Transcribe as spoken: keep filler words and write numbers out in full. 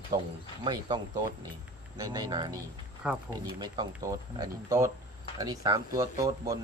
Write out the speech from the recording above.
ตรงไม่ต้องโต๊ดนี่ในในหนานี่ ครับผม อันนี้ไม่ต้องโต๊ดอันนี้โต๊ดอันนี้สามตัวโต๊ดบน